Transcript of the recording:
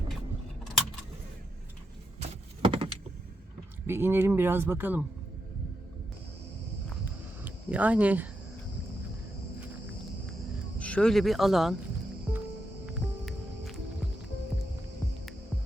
Bir inelim biraz bakalım. Yani şöyle bir alan.